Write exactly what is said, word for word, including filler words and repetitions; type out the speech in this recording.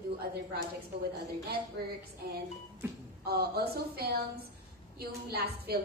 Do other projects po with other networks and uh, also films. Yung last film.